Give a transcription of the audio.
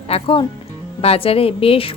এখন বাজারে বেশ।